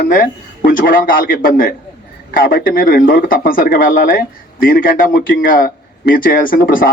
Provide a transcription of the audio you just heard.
ఇబ్బందే, ఉంచుకోవడానికి వాళ్ళకి ఇబ్బందే. కాబట్టి మీరు 2 రోజులకు తప్పనిసరిగా వెళ్ళాలి. దీనికంటే ముఖ్యంగా మీరు చేయాల్సింది ఇప్పుడు.